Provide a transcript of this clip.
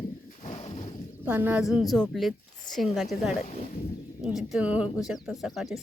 पानं अजून झोपलेत शेंगाच्या झाडाची, म्हणजे तुम्ही ओळखू शकता सकाळचे.